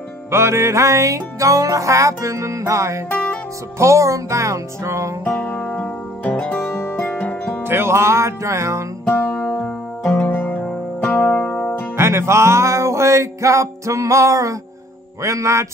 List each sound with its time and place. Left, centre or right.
0.3 s music: right
5.2 s music: left
6.7 s music: left
7.0 s music: left
7.6 s music: right
9.1 s music: left
12.0 s music: right